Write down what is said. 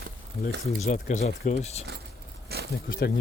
Lexus rzadka rzadkość. Jakoś tak nie.